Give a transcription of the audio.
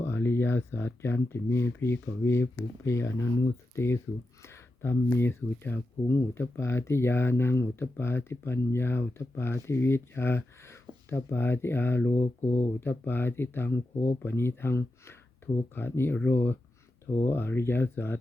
ariyasaccanti me bhikkhave pubbe ananussutesu dhammesu cakkhuṃ udapādi ñāṇaṃ udapādi paññā udapādi vijjā udapādi āloko udapādi. Taṃ kho panidaṃ dukkhanirodho ariyasaccaṃ.